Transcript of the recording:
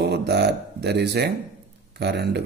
That there is a current.